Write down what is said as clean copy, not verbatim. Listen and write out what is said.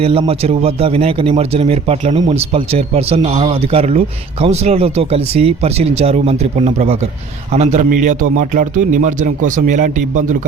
ఎల్లమ్మ చెరువు వద్ద వినాయక నిమజ్జనం ఏర్పాట్లను మున్సిపల్ చైర్పర్సన్, అధికారులు, కౌన్సిలర్లతో కలిసి పరిశీలించారు మంత్రి పొన్నం ప్రభాకర్. అనంతరం మీడియాతో మాట్లాడుతూ నిమజ్జనం కోసం ఎలాంటి ఇబ్బందులు